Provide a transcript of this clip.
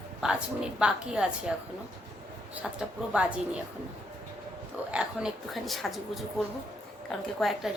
5 minute বাকি আছে এখনও, 7টা পুরো বাজেনি এখনও। তো এখন একটুখানি সাজুগুজু করব, কারণ কি কয়েকটা।